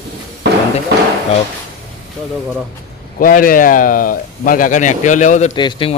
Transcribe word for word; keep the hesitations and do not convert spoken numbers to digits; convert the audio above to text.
શાંતિ? આવો. તો કરો. કોઈ રે, મારા કાકાને એક્ટિવા લેવો તો ટેસ્ટિંગ.